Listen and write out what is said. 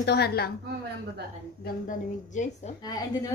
Kwentuhan lang. Oh, walang babaan. Ganda ni Mig Jace, oh. Ay, andun na.